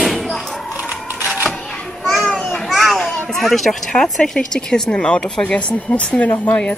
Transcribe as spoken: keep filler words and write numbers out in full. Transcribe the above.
Jetzt hatte ich doch tatsächlich die Kissen im Auto vergessen. Mussten wir nochmal jetzt.